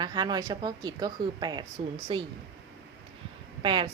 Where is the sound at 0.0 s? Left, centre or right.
Centre.